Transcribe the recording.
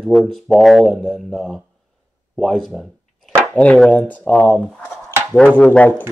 Edwards, Ball, and then Wiseman. Anyway, those were like